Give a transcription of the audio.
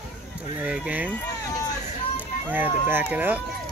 Delay a game. I had to back it up.